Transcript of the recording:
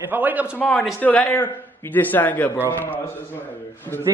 If I wake up tomorrow and it still got air, you did something good, bro. No, it's gonna have air.